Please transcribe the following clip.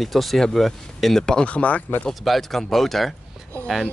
Die tosti hebben we in de pan gemaakt met op de buitenkant boter. En